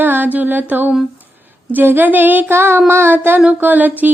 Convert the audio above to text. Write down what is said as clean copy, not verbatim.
రాజులతో జగదేక మాతను కొలచి.